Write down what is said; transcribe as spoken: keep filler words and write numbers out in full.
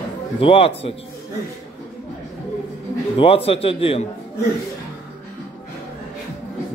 Двадцать. Двадцать один.